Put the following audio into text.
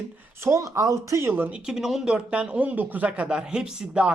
Son 6 yılın 2014'ten 19'a kadar hepsi dahil.